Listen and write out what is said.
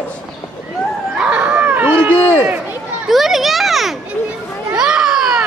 Do it again. Do it again.